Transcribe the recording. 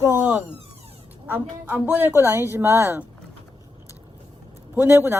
안 보낼 건 아니지만 보내고.